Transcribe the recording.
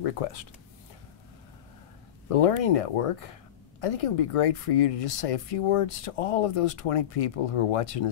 Request. The Learning Network, I think it would be great for you to just say a few words to all of those 20 people who are watching.